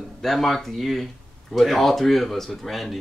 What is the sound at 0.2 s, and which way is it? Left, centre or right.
Speech, centre.